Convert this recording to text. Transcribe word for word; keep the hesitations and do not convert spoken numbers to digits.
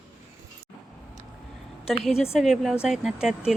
तर हे जे सगळे ब्लाऊज आहेत ना, त्यातील.